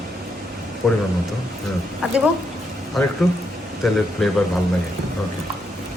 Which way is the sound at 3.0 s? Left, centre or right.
Centre.